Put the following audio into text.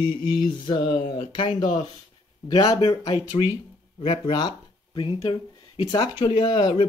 Is a kind of Grabber i3 RepRap printer. It's actually a